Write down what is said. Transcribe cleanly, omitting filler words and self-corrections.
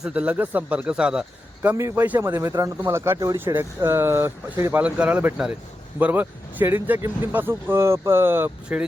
असेल तर लगेच संपर्क साधा. कमी पैशामध्ये मित्रांनो, तुम्हाला काठेवाडी शेळी पालन करायला भेटणार आहे, बरोबर. शेळींच्या किमतींपासून शेळी.